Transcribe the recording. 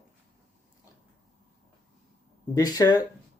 বিশ্বে।